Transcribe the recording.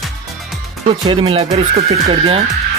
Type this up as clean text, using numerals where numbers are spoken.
तो छेद मिलाकर इसको फिट कर दिया है।